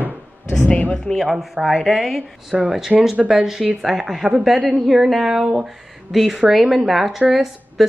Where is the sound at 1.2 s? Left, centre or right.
Centre.